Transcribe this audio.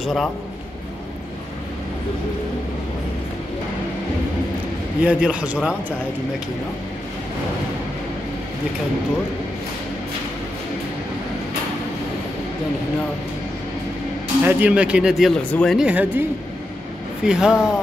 الحجرة، هي هذه الحجرة تاع هذه الماكينة اللي كندور. إذن هنا هذه الماكينة ديال الغزواني، هذه فيها.